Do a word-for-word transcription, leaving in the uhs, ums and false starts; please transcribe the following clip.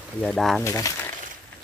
Bây giờ đà này đây.